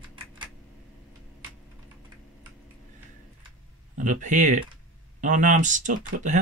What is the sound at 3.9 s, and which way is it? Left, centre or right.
Speech, right.